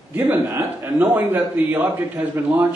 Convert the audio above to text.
Given that, and knowing that the object has been launched